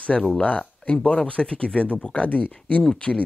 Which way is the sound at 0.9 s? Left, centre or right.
Left.